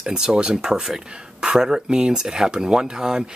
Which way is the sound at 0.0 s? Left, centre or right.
Centre.